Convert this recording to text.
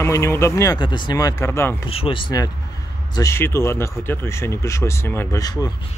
Самый неудобняк — это снимать кардан. Пришлось снять защиту. Ладно, хоть эту еще не пришлось снимать большую.